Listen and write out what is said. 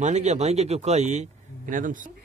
माने कि भाई के क्यों कही कि एकदम।